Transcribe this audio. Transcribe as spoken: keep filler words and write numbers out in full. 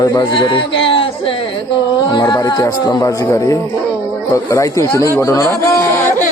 বাঁশগাড়ি ওনার বাড়িতে আসলাম বাঁশগাড়ি। তো রাইতে হয়েছে নাকি ঘটনাটা?